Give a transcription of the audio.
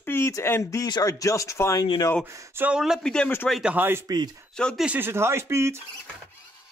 Speed, and these are just fine, you know. So let me demonstrate the high speed. So this is at high speed.